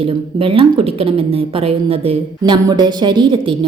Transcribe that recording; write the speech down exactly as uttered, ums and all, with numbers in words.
വെള്ളം കുടിക്കണമെന്ന് പറയുന്നത്. നമ്മുടെ ശരീരത്തിനും.